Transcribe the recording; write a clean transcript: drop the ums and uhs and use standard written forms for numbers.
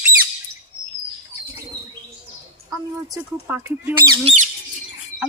আমি হচ্ছে খুব পাখি প্রিয় মানুষ।